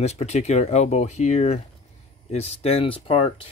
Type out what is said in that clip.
This particular elbow here is Stenz part.